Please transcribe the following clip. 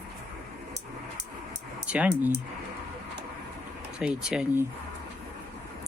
Ця ні. Та й ця ні.